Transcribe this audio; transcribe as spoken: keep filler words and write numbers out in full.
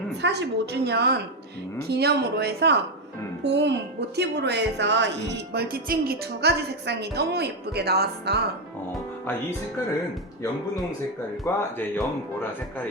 사십오 주년 음. 기념으로 해서 음. 봄 모티브로 해서 이 멀티찜기 두 가지 색상이 너무 예쁘게 나왔어. 어, 아, 이 색깔은 연분홍 색깔과 이제 연보라 색깔이.